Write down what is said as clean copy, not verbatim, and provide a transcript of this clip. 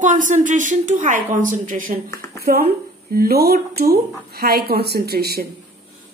Concentration to high concentration, from low to high concentration.